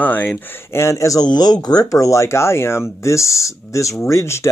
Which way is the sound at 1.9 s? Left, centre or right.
Left.